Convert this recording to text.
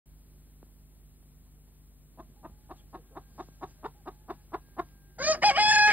(no speech)